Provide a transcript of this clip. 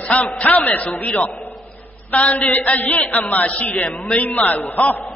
ထားမယ်ဆိုပြီးတော့ သန္ဓေအရင့်အမာရှိတဲ့မိန်းမကို ဟော။